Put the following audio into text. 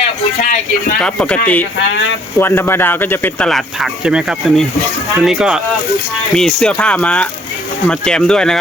ครับปกติ วันธรรมดาก็จะเป็นตลาดผักใช่ไหมครับตรงนี้ก็ มีเสื้อผ้า มาแจมด้วยนะครับ